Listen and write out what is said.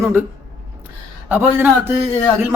അപ്പോൾ ഇതിനകത്ത് അഖിൽ.